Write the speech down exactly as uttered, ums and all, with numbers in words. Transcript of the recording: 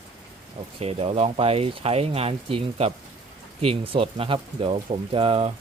โอเค เดี๋ยวลองไปใช้งานจริงกับ กิ่งสดนะครับ เดี๋ยวผมจะ